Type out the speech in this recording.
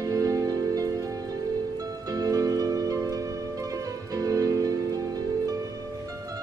(no speech)